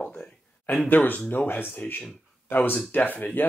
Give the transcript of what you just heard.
All day. And there was no hesitation. That was a definite yes.